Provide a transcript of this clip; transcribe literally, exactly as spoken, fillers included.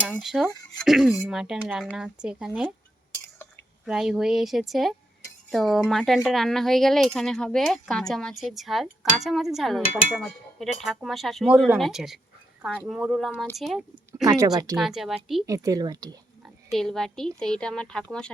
মাংস মাটন রান্না হচ্ছে এখানে, প্রায় হয়ে এসেছে। তো মাটনটা রান্না হয়ে গেলে এখানে হবে কাঁচা মাছের ঝাল। কাঁচা মাছের ঝাল হবে কাঁচা মাছ, এটা ঠাকুমা শাশুড়ির জন্যে। মরুলা মাছের, মরুলা মাছের কাঁচা বাটি, কাঁচা বাটি, তেল বাটি, তেল বাটি। তো এটা আমার ঠাকুমা।